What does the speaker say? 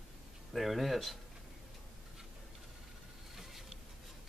There it is.